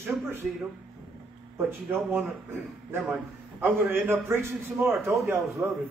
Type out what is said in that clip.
Supersede them, but you don't want to, never mind. I'm going to end up preaching some more. I told you I was loaded.